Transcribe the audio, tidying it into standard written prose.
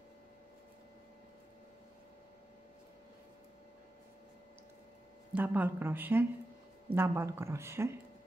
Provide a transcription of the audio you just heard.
Double crochet, double crochet.